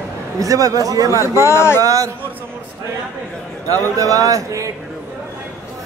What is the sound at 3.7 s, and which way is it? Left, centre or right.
A man's voice, right.